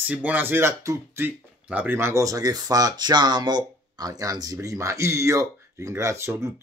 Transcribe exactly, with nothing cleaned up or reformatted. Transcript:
Sì, buonasera a tutti. La prima cosa che facciamo, anzi prima io, ringrazio tutti.